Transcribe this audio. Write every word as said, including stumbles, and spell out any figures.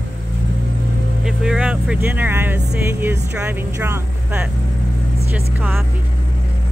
If we were out for dinner, I would say he was driving drunk, but it's just coffee.